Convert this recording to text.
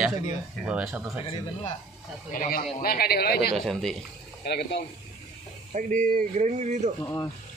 Ya, bawah 1 cm. 1 2 cm. Baik di grinding itu.